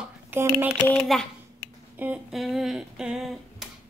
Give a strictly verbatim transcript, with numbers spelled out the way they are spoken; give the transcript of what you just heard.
Que me queda. Mm, mm, mm.